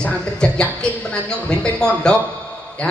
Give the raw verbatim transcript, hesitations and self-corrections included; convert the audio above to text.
Santri yakin tenan nyong ben pengen mondok. Ya.